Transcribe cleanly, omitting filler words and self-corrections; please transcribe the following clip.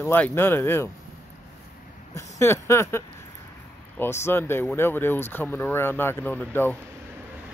Like none of them. Or Sunday, whenever they was coming around knocking on the door.